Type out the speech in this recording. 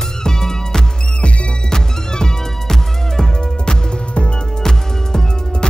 (no speech)